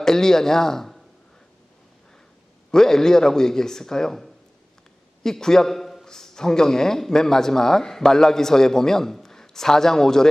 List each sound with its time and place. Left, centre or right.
0.0 s speech: centre
2.7 s a man's voice: centre